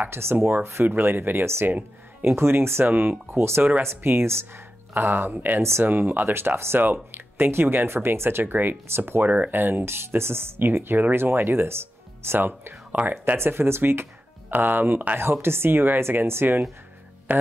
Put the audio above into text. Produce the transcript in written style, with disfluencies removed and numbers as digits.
To some more food-related videos soon, including some cool soda recipes and some other stuff. So thank you again for being such a great supporter, and you're the reason why I do this. So, all right, that's it for this week. I hope to see you guys again soon.